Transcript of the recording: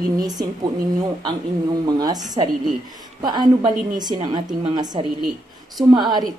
Linisin po ninyo ang inyong mga sarili. Paano ba linisin ang ating mga sarili? So maaari